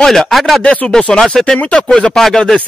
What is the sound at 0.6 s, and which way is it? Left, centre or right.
Speech, left.